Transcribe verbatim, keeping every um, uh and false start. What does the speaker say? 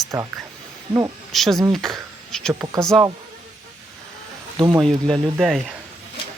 Так. Ну, що зміг, що показав. Думаю, для людей.